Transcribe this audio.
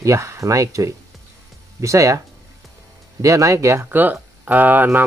Ya, naik cuy. Bisa ya. Dia naik ya ke 6.